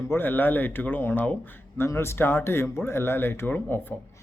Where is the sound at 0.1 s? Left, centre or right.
Left.